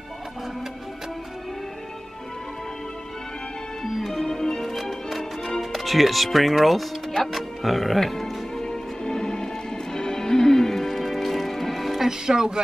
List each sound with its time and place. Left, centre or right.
3.8 s music: centre
5.6 s speech: centre
8.6 s music: centre
12.1 s speech: centre